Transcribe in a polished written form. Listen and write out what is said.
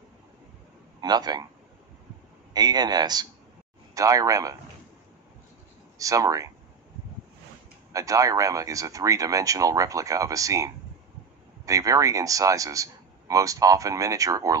Nothing. ANS. Diorama. Summary. A diorama is a three-dimensional replica of a scene. They vary in sizes, most often miniature or